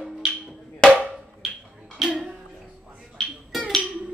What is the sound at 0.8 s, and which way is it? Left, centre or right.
Drum, left.